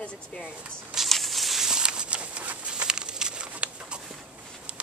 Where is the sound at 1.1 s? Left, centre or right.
Centre.